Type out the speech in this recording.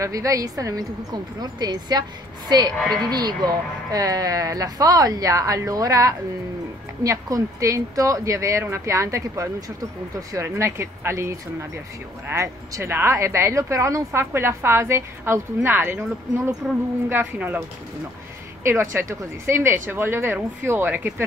Vivaista, nel momento in cui compro un'ortensia, se prediligo la foglia, allora mi accontento di avere una pianta che poi ad un certo punto il fiore, non è che all'inizio non abbia il fiore, ce l'ha, è bello, però non fa quella fase autunnale, non lo prolunga fino all'autunno e lo accetto così. Se invece voglio avere un fiore che per